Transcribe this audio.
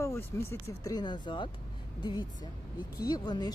Ось місяців 3 назад. Дивіться, які вони.